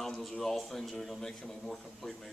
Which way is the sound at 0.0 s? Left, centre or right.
Centre.